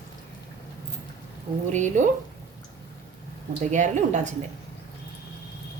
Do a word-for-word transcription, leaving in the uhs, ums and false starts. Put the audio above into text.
పూరీలు, ముద్దగారెలు ఉండాల్సిందే.